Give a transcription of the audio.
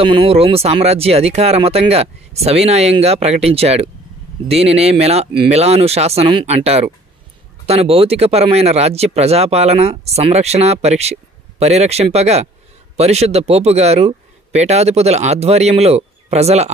మతమును Rome సామ్రాజ్య అధికార మతంగా సవినయంగా ప్రకటించాడు. దీనినే మిలాను శాసనం అంటారు. తన భౌతికపరమైన రాజ్య ప్రజాపాలన సంరక్షణ పరిరక్షింపగా పరిశుద్ధ పోపుగారు పీఠాధిపతుల ఆధ్వర్యంలో ప్రజల